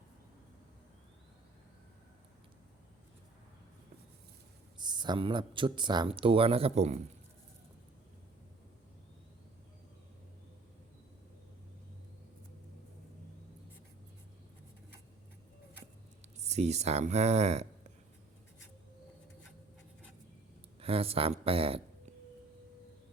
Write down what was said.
สำหรับชุด 3 ตัวนะครับผม 435 538